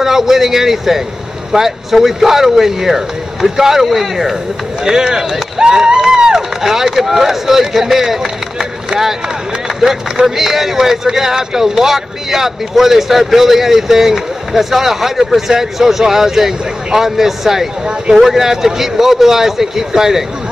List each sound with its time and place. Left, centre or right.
0.0 s speech: centre
4.8 s speech: centre
5.6 s a sound: right
6.6 s speech: centre
9.8 s speech: centre